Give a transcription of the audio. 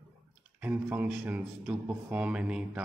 and functions to perform any task.